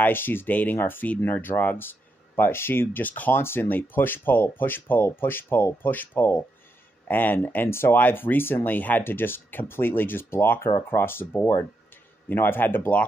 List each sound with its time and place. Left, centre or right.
0.0 s speech: left
0.5 s speech: left
7.7 s speech: left
8.0 s speech: left
12.3 s speech: left